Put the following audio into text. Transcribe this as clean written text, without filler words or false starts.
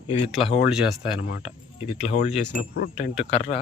ఇది ఇట్లా హోల్డ్ చేస్తాయి అన్నమాట. ఇది ఇట్లా హోల్డ్ చేసినప్పుడు టెంట్ కర్ర.